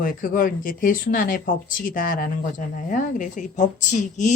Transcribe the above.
그걸 이제 대순환의 법칙이다라는 거잖아요. 그래서 이 법칙이